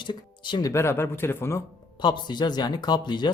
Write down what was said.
Şimdi beraber bu telefonu papslayacağız, yani kaplayacağız.